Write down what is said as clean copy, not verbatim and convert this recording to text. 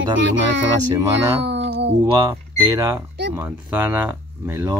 Darle una vez a la semana uva, pera, manzana, melón.